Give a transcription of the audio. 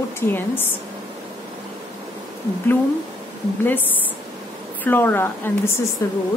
Proteans, Bloom, Bliss, Flora, and this is the rose.